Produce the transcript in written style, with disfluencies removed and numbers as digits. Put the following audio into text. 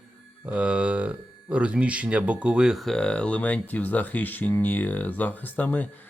Розміщення бокових елементів захищені захистами.